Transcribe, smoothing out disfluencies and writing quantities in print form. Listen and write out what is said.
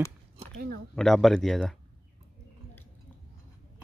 এই নাও। ওটা আব্বারে দিয়া যা।